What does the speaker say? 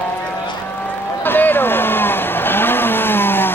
Vero.